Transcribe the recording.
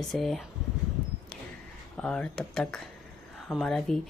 से। और तब तक हमारा भी।